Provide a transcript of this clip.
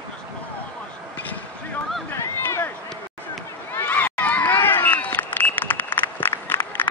Przyjąć, uderz, uderz!